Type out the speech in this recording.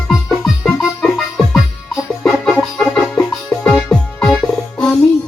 আমি।